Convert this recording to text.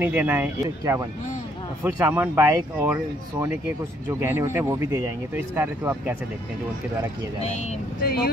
नहीं देना है, 51 फुल सामान, बाइक और सोने के कुछ जो गहने होते हैं वो भी दे जाएंगे। तो इस कार्य को आप कैसे देखते हैं जो उनके द्वारा किया जा रहा है? तो।